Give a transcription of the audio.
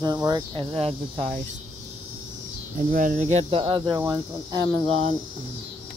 Doesn't work as advertised. I'd rather get the other ones on Amazon.